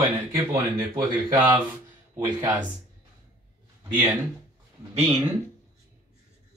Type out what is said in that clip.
¿Qué ponen después del have o el has? Bien, been.